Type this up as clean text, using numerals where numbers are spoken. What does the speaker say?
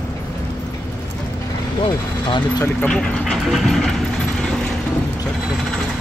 Wow, hanip sa likabok. Hanip sa likabok.